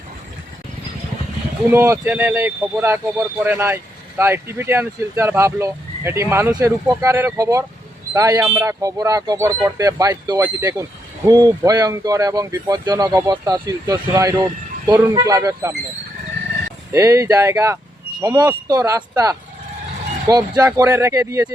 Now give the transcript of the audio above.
কোনো চ্যানেলে খবরাখবর করে নাই, তাই TV10 Silchar ভাবলো এটি মানুষের উপকারের খবর, তাই আমরা খবরাখবর করতে বাধ্য হয়েছি। দেখুন, খুব ভয়ঙ্কর এবং বিপজ্জনক অবস্থা শিলচর সোনাই রোড তরুণ ক্লাবের সামনে। এই জায়গা সমস্ত রাস্তা কবজা করে রেখে দিয়েছে।